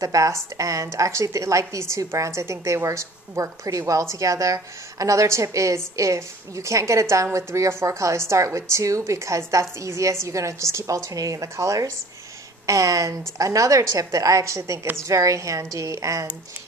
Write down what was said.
The best, and I actually like these two brands. I think they work pretty well together. Another tip is if you can't get it done with 3 or 4 colors, start with 2 because that's the easiest. You're going to just keep alternating the colors. And another tip that I actually think is very handy and